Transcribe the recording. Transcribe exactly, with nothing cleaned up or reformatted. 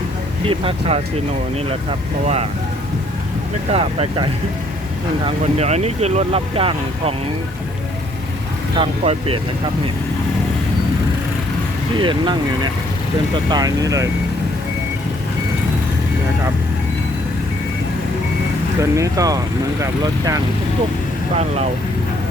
ที่พักคาสิโนนี่แหละครับ เพราะว่า ไม่กล้าไปไกล เดินทางคนเดียวอันนี้คือรถรับจ้างของ ทางปอยเปตนะครับเนี่ย ที่เห็นนั่งอยู่เนี่ย เป็นสไตล์นี้เลย นะครับ ส่วนนี้ก็เหมือนกับรถจ้างทุกๆบ้านเรา